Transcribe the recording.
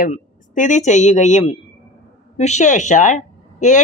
സ്ഥിതി ചെയ്യുകയും വിശേഷാൽ.